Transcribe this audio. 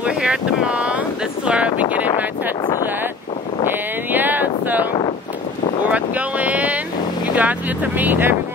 We're here at the mall. This is where I'll be getting my tattoo at. And yeah, so we're about to go in. You guys get to meet everyone.